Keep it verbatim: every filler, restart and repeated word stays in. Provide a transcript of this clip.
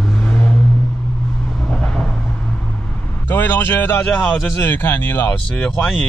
各位同学，大家好，这是看你老师，欢迎。